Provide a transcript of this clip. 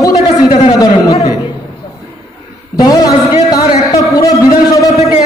একটা চিন্তাধারা দলের মধ্যে। দল আজকে তার একটা পুরো বিধানসভা থেকে।